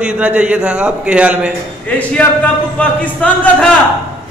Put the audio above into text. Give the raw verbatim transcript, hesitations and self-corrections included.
जीतना चाहिए था आपके ख्याल में? एशिया कप पाकिस्तान का था।